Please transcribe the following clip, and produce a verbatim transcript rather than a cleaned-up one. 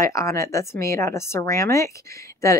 On it that's made out of ceramic that